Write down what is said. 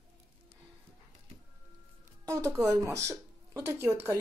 Вот такая вот машина. Вот такие вот колеса.